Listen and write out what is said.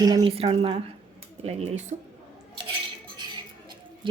મિશ્રણમાં લઈ લઈશું.